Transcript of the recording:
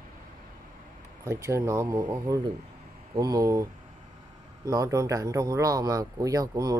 Khỏi chơi nó mù ô hô lử của mù nó trong trận trong lo mà cú do của mù.